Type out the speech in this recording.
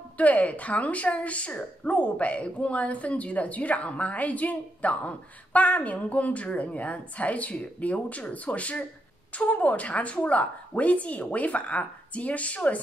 对唐山市路北公安分局的局长马爱军等8名公职人员采取留置措施，初步查出了违纪违法及涉。